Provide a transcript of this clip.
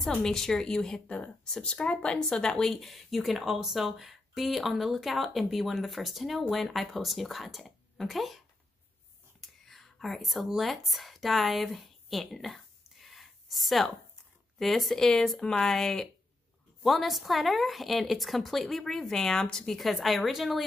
So make sure you hit the subscribe button so that way you can also be on the lookout and be one of the first to know when I post new content, okay? All right, so let's dive in. So this is my wellness planner, and it's completely revamped because I originally